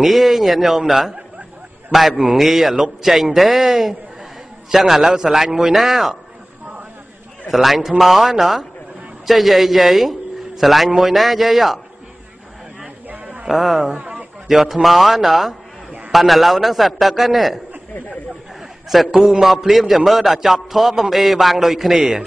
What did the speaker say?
ងាយញាតិញោមណា បែបងាយអាលុបចេញទេ។ ចឹងឥឡូវស្រឡាញ់មួយណា? ស្រឡាញ់ថ្មណា។ ចេះយាយ យាយស្រឡាញ់មួយណាយាយ? អើយកថ្មណា ប៉ុន្តែឥឡូវហ្នឹងសឹកទឹកហ្នឹង សគូមកភ្លាម ចាំមើលដល់ចប់ធម៌បំអេវាងដូចគ្នា។